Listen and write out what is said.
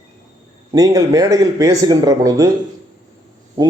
நீங்கள் மேடையில் பேசுகின்ற பொழுது.